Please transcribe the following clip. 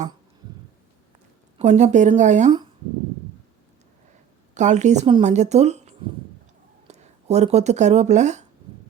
கொஞ்சம் பெருங்காயம், 1/4 டீஸ்பூன் மஞ்சத்தூள், ஒரு கொத்து கருவேப்பிலை.